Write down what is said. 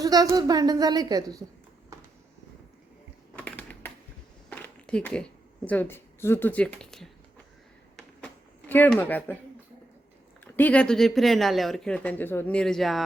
सुद्धा भांडण झालंय काय तुझं? ठीक आहे, जाऊ दे, तुझं तूच एकटी खेळ खेळ मग आता. ठीक आहे, तुझे फ्रेंड आल्यावर खेळ त्यांच्यासोबत, नीरजा.